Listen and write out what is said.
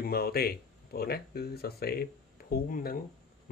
មកទេបងប្អូនណាគឺសរសេរភូមិនិង។